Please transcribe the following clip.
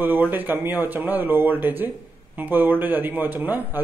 Voltage கம்மியாக வச்சோம்னா அது low voltage, 30 voltage அதிகமாக வச்சோம்னா அது.